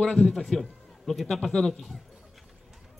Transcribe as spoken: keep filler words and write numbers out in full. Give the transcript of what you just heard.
Gran satisfacción lo que está pasando aquí.